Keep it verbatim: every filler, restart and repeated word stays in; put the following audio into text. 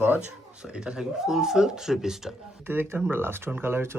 গজ। সো এটা থাকবে ফুলফিল থ্রি পিসটা। দেখতে দেখতে আমরা লাস্ট ওয়ান কালারে।